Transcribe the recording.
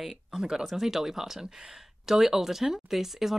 Oh my god, I was gonna say Dolly Parton. Dolly Alderton. This is one